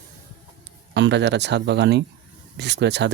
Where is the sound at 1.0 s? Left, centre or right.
Right.